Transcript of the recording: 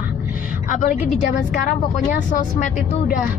Apalagi di zaman sekarang pokoknya sosmed itu udah.